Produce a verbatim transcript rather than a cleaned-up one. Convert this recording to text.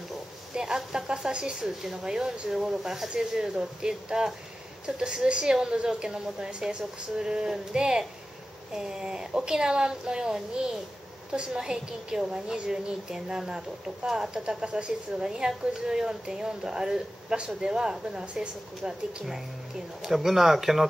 度で、あったかさ指数っていうのがよんじゅうごどからはちじゅうどっていったちょっと涼しい温度条件のもとに生息するんで、えー、沖縄のように年の平均気温がにじゅうにてんななどとか暖かさ指数がにひゃくじゅうよんてんよんどある場所ではブナは生息ができないっていうのが。じゃあブナ毛の